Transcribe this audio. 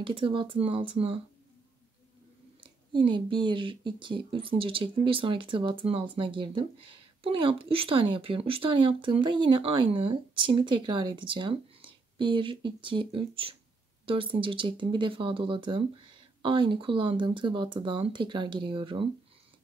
Tığ battının altına yine 1, 2, 3 zincir çektim. Bir sonraki tığ battının altına girdim. Bunu yaptım. 3 tane yapıyorum. 3 tane yaptığımda yine aynı çimi tekrar edeceğim. 1, 2, 3, 4 zincir çektim. Bir defa doladım. Aynı kullandığım tığ battıdan tekrar giriyorum.